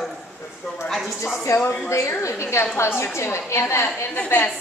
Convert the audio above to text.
I just go over there. You can go closer to it. In the best.